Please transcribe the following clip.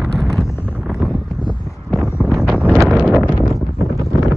(no speech)